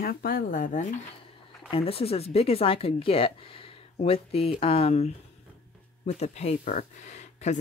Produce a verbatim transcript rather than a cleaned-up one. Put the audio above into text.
Half by eleven, and this is as big as I could get with the um, with the paper, because